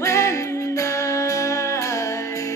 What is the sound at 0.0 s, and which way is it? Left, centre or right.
Music, left.